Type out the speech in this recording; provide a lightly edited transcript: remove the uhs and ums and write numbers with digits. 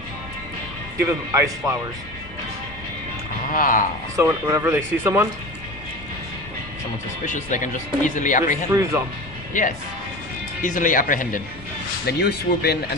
Give them ice flowers. Ah. So whenever they see someone, Someone suspicious, they can just easily apprehend. Freeze them. Yes. Easily apprehended. Then you swoop in and